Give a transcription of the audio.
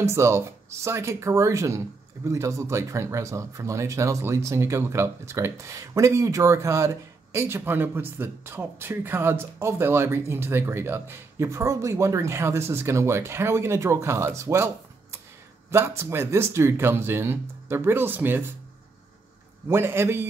Himself, Psychic Corrosion. It really does look like Trent Reznor from Nine Inch Nails, the lead singer. Go look it up. It's great. Whenever you draw a card, each opponent puts the top 2 cards of their library into their graveyard. You're probably wondering how this is going to work. How are we going to draw cards? Well, that's where this dude comes in, the Riddlesmith. Whenever you